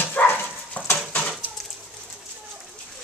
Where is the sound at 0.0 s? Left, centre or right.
Left.